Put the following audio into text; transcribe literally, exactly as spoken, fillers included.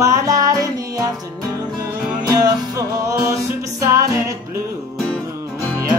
Twilight in the afternoon, you're full supersonic blue.